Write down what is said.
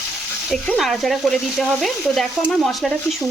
একটু নাড়াচাড়া করে দিতে হবে। তো দেখো আমার মশলাটা কি সুন্দর।